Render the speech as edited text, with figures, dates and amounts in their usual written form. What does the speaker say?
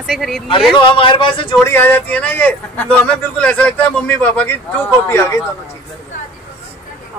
से खरीद लिए। देखो हमारे पास जोड़ी आ जाती है ना ये, तो हमें बिल्कुल ऐसा लगता है मम्मी पापा की 2 कॉपी आ गई दोनों चीजें।